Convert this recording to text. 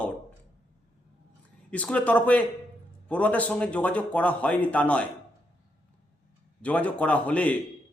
স্কুলের তরফে পড়ুয়াদের সঙ্গে যোগাযোগ করা হয়নি তা নয়, যোগাযোগ করা হলে।